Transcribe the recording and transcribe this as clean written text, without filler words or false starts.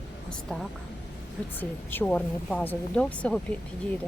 Ось так. Оці чорні базові до всього підійде.